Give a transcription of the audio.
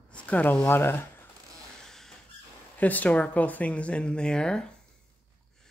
It's got a lot of historical things in there.